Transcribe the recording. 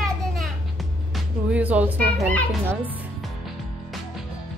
Ruhi is also helping us.